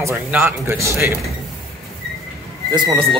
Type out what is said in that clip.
Are not in good shape. This one doesn't look